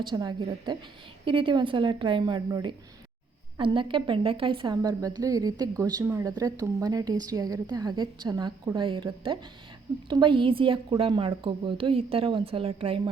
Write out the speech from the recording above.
ಚೆನ್ನಾಗಿರುತ್ತೆ. ಈ ರೀತಿ ಒಂದು ಸಲ ಟ್ರೈ ಮಾಡಿ ನೋಡಿ. ಅನ್ನಕ್ಕೆ ಬೆಂಡೆಕಾಯಿ ಸಾಂಬಾರು ಬದಲು ಈ ರೀತಿ ಗೊಜ್ಜು ಮಾಡಿದ್ರೆ ತುಂಬಾ ಟೇಸ್ಟಿಯಾಗಿರುತ್ತೆ, ಹಾಗೆ ಚೆನ್ನಾಗಿ ಕೂಡ ಇರುತ್ತೆ. ತುಂಬ ಈಸಿಯಾಗಿ ಕೂಡ ಮಾಡ್ಕೋಬೋದು. ಈ ಥರ ಒಂದು ಸಲ ಟ್ರೈ.